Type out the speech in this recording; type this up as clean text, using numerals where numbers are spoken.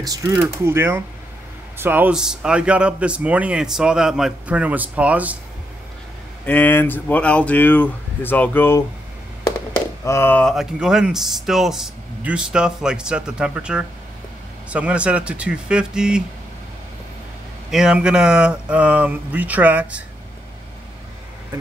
Extruder cool down. So I got up this morning and saw that my printer was paused. And what I'll do is I can go ahead and still do stuff like set the temperature. So I'm gonna set it to 250, and I'm gonna retract.